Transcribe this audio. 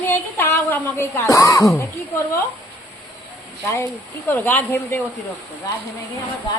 নিয়েছি, তাও আমাকে কাজ কি করবো, গায়ে কি করবো, গা ঘেমে দেয় অতিরিক্ত, গা ঘেমে গিয়ে আমার গা।